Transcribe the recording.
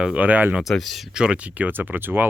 Реально, це вчора тільки оце працювало.